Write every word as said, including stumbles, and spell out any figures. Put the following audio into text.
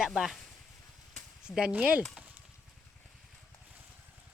Ba? Si Daniel.